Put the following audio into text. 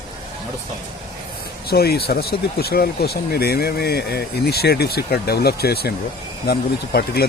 నడుస్తూ ఉంది. సో ఈ సరస్వతి పుష్కరాల కోసం మీరు ఏమేమి ఇనిషియేటివ్స్ ఇక్కడ డెవలప్ చేసిండ్రు, దాని గురించి పర్టికులర్.